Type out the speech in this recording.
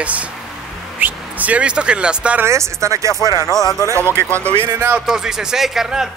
Sí he visto que en las tardes están aquí afuera, ¿no? Dándole. Como que cuando vienen autos dices, hey, carnal,